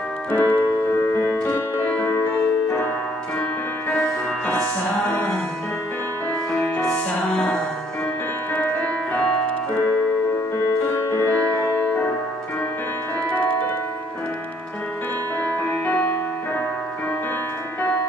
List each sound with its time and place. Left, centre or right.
0.3 s piano: left
0.9 s music: left
3.9 s music: left
6.5 s music: centre
8.6 s music: left
10.7 s music: left
11.3 s music: left